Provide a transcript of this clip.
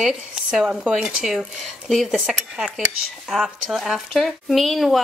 So I'm going to leave the second package till after. Meanwhile,